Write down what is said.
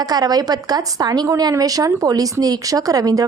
कारवाई पथकात स्थानिक गुन्हे अन्वेषण पोलीस निरीक्षक रवींद्र.